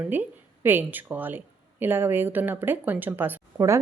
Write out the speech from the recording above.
నుండి వేయించుకోవాలి. ఇలాగ వేగుతున్నప్పుడే కొంచెం పసుపు కూడా.